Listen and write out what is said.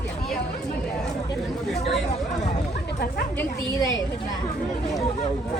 ยังตีเลยเพิ่นว่า